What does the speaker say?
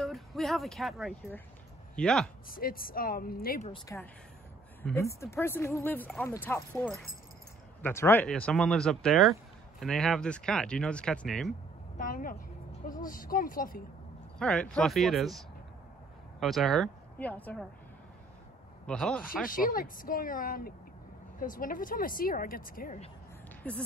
We have a cat right here. Yeah. It's neighbor's cat. Mm-hmm. It's the person who lives on the top floor. That's right. Yeah, someone lives up there, and they have this cat. Do you know this cat's name? I don't know. Let's just call him Fluffy. All right, Fluffy it is. Oh, it's a her? Yeah, it's a her. Well, hello. Hi, She likes going around because whenever time I see her, I get scared. Because